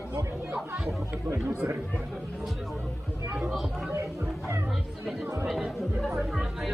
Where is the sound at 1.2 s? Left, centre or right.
Right.